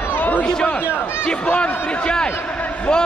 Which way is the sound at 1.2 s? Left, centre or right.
Left.